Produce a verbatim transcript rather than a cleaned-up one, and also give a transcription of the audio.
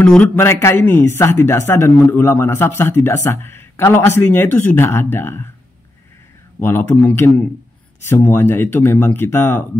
Menurut mereka ini sah tidak sah dan menurut ulama nasab sah tidak sah. Kalau aslinya itu sudah ada. Walaupun mungkin semuanya itu memang kita.